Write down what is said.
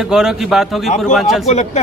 गौरव की बात होगी पूर्वांचल से। लगता।